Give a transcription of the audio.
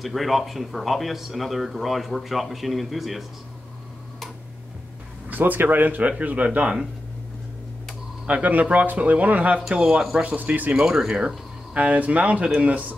It's a great option for hobbyists and other garage workshop machining enthusiasts. So let's get right into it. Here's what I've done. I've got an approximately 1.5 kilowatt brushless DC motor here, and it's mounted in this